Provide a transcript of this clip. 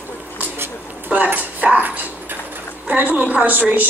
But fact, parental incarceration.